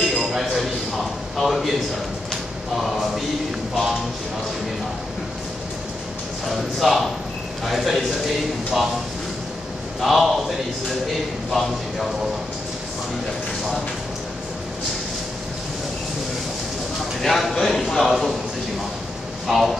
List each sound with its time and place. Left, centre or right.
0.1 s a sound: centre
1.3 s a man's voice: centre
6.4 s a man's voice: centre
9.9 s a man's voice: centre
11.5 s a man's voice: centre
17.2 s a man's voice: centre
19.4 s speech: centre